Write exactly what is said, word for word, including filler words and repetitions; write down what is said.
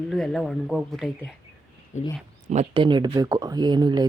Full ಎಲ್ಲ ಒಣಗೋಗ್ಬಿಟ್ಟೈತೆ. ಇಲ್ಲಿ ಮತ್ತೆ ನೆಡಬೇಕು, ಏನೂ ಇಲ್ಲ.